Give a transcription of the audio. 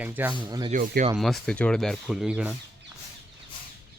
જાહું. અને જો કેવા મસ્ત જોરદાર ફૂલ વીગણા.